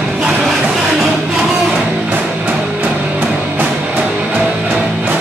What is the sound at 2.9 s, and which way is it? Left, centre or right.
Music, right.